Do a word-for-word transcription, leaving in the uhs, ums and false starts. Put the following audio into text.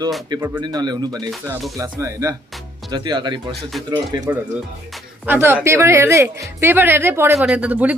Paper पनि नल्याउनु भनेको छ अब क्लासमा होइन, जति अगाडि बढ्छ त्यत्रो पेपरहरू। अन्त पेपर हेर्दै पेपर हेर्दै पढ्यो भने त भोलि।